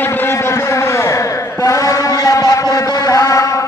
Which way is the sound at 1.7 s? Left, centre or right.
Left.